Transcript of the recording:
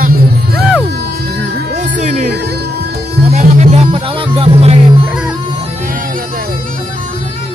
Terus ini. Kameramen dapat, awak enggak pemain.